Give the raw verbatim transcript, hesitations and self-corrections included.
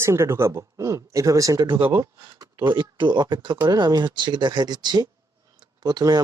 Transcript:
সিমটা ঢুকাবো। হুম, এইভাবে সিমটা ঢুকাবো। তো একটু অপেক্ষা করেন, আমি হচ্ছে দেখাই দিচ্ছি। প্রথমে।